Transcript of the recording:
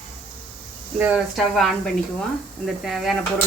இந்த stove on பண்ணிக்குவோம். இந்த தேவையான பொருள்.